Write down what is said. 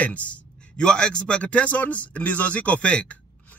Your expectations ndizo ziko fake.